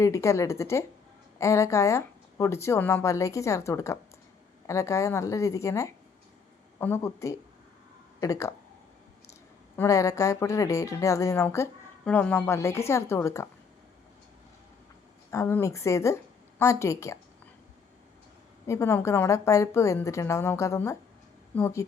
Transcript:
ഇടിക്കല്ലെടുത്തിട്ട് ഏലക്കായ പൊടിച്ച് ഒന്നാം പാലിലേക്ക് ചേർത്ത് കൊടുക്കാം. ഏലക്കായ നല്ല രീതിക്ക് തന്നെ ഒന്ന് കുത്തി എടുക്കാം. നമ്മുടെ ഏലക്കായപ്പൊടി റെഡി ആയിട്ടുണ്ട്. അതിന് നമുക്ക് നമ്മുടെ ഒന്നാം പാലിലേക്ക് ചേർത്ത് കൊടുക്കാം. അത് മിക്സ് ചെയ്ത് മാറ്റി വയ്ക്കാം. ഇനിയിപ്പോൾ നമുക്ക് നമ്മുടെ പരിപ്പ് വെന്തിട്ടുണ്ടാവും. നമുക്കതൊന്ന് നോക്കി.